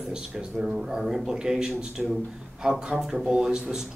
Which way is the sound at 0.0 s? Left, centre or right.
Centre.